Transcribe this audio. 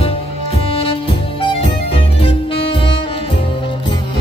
(no speech)